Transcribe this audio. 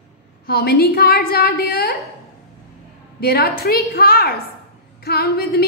How many cards are there? There are 3 cards. Count with me.